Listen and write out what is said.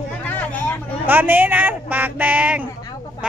ตอนนี้นะ ปากแดง